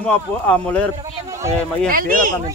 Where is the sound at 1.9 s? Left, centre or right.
Right.